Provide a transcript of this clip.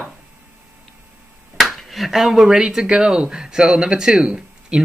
And we're ready to go. So number 2.